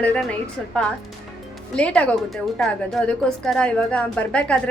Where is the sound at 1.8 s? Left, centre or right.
Centre.